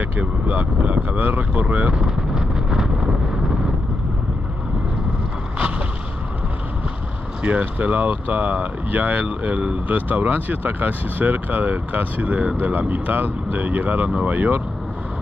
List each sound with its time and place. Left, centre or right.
0.6 s speech: right
2.0 s vehicle: centre
7.4 s speech: right
9.2 s speech: right